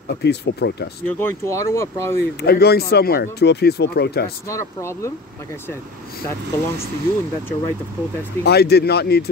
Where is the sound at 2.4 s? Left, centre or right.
Left.